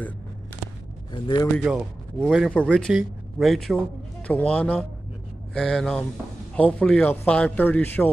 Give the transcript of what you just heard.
And there we go. We're waiting for Richie, Rachel, Tawanna, and hopefully a 5:30 show.